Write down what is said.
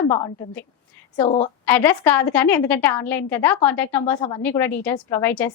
బాగుంటుంది. So address కాదు కానీ, ఎందుకంటే ఆన్లైన్ కదా, కాంటాక్ట్ నెంబర్స్ అవన్నీ కూడా డీటెయిల్స్ ప్రొవైడ్ చేస్తాను.